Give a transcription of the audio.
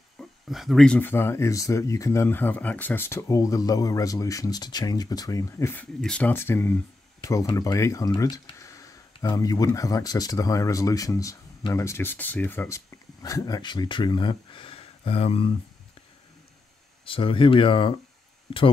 The reason for that is that you can then have access to all the lower resolutions to change between. If you started in 1200 by 800, you wouldn't have access to the higher resolutions. Now let's just see if that's actually true now. So here we are,